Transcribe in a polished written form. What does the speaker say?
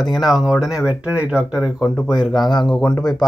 பார்த்தீங்கன்னா அவங்க உடனே வெட்டரினரி டாக்டருக்கு கொண்டு போயிருக்காங்க. அங்கே கொண்டு போய்.